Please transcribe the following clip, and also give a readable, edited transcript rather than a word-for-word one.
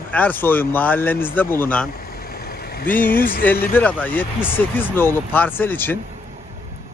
Ersoy mahallemizde bulunan 1151 ada 78 nolu parsel için.